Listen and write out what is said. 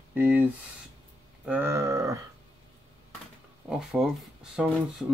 Is off of Songs.